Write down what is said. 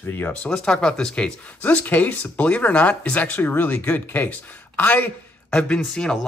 Video up. So let's talk about this case. So this case, believe it or not, is actually a really good case. I have been seeing a lot.